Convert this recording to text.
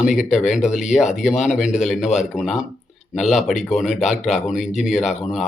சாமி கிட்ட வேண்டதுலேயே அதிகமான வேண்டுதல் என்னவா இருக்கும்னா, நல்லா படிக்கணும், டாக்டர் ஆகணும், இன்ஜினியர் ஆகணும்.